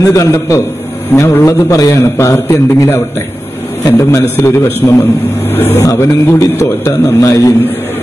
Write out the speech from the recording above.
കണ്ടപ്പോ ഞാൻ ഉള്ളത് പറയാണ്, പാർട്ടി എന്തെങ്കിലും ആവട്ടെ, എന്റെ മനസ്സിലൊരു വിഷമം വന്നു, അവനും കൂടി തോറ്റാ നന്നായി എന്ന്.